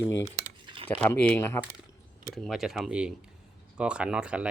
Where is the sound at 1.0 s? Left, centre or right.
Centre.